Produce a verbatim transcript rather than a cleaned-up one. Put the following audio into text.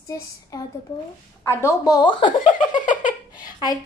Is this edible? Adobo. I